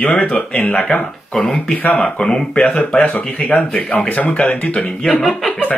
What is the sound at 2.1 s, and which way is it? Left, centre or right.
Speech, centre.